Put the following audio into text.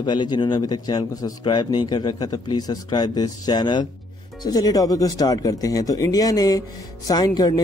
पहले जिन्होंने अभी तक चैनल को सब्सक्राइब नहीं कर रखा तो please subscribe this channel. तो चलिए टॉपिक को स्टार्ट करते हैं। तो इंडिया ने साइन करने